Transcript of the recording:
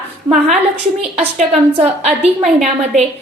महालक्ष्मी अष्टकमचं अधिक महिन्यामध्ये.